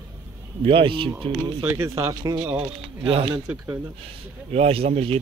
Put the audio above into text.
Ja, um solche Sachen auch erahnen zu können. Ja, ich sammle jeden.